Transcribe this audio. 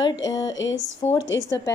Fourth is the